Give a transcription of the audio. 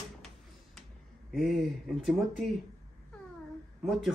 إيه انت متي؟ متي.